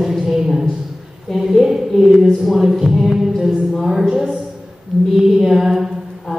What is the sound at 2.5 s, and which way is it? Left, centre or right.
A woman's voice, centre.